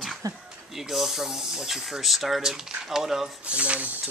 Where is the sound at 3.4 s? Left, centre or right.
Right.